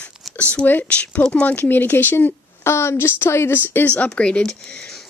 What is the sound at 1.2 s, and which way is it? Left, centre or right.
Speech, left.